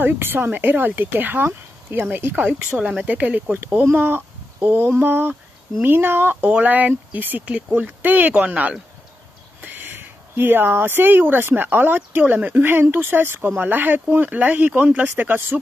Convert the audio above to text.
Igaüks saame eraldi keha ja me igaüks oleme tegelikult oma mina olen isiklikul teekonnal. Ja seejuures me alati oleme ühenduses ka oma lähikondlastega.